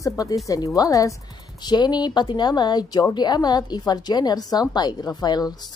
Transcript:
Seperti Sandy Wallace, Shayne Pattynama, Jordi Amat, Ivar Jenner, sampai Rafael.